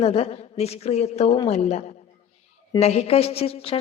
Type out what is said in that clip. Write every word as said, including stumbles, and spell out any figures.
നിഷ്ക്രിയത്വവുമല്ല. നഹി കശ്ചിത്.